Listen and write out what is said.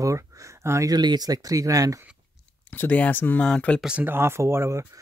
Usually it's like 3 grand. So they have some 12% off or whatever.